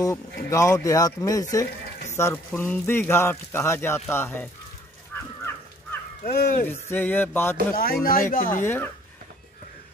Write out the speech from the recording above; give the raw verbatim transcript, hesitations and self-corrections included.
गांव देहात में इसे सरफुंदी घाट कहा जाता है, जिससे ये बाद में खोलने के लिए।